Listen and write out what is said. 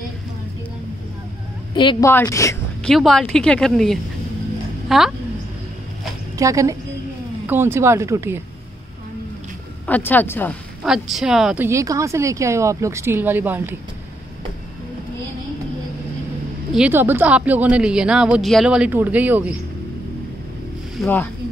एक बाल्टी क्यों? बाल्टी क्या करनी है? हाँ, क्या करनी? कौन सी बाल्टी टूटी है? अच्छा, तो ये कहाँ से लेके आए हो आप लोग स्टील वाली बाल्टी? ये तो अब तो आप लोगों ने ली है ना, वो येलो वाली टूट गई होगी। वाह।